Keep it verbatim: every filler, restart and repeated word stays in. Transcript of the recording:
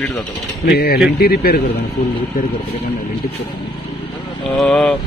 जातलो. L N T repair करता, फूल repair करपाचें काम एल एन टीच करता. अ,